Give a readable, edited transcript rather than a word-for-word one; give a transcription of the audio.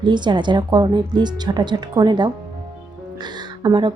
Please যারা যারা করো নাই প্লিজ ঝটাঝট করে দাও। আমারও।